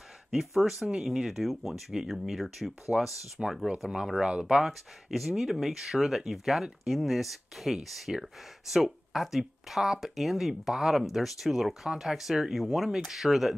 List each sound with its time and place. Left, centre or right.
0.3 s speech: centre
2.9 s speech: centre
3.4 s speech: centre
3.8 s speech: right
4.6 s speech: centre